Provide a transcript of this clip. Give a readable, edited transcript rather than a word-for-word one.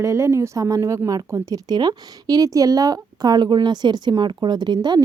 ನೀವು ಸಾಮಾನ್ಯವಾಗಿ ಮಾಡ್ಕೊತಿರ್ತೀರ. ಈ ರೀತಿ ಎಲ್ಲ ಕಾಳುಗಳ್ನ ಸೇರಿಸಿ ಮಾಡ್ಕೊಳ್ಳೋದ್ರಿಂದ.